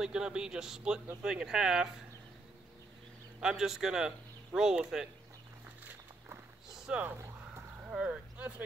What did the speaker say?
Gonna be just splitting the thing in half. I'm just gonna roll with it. So, alright, let's make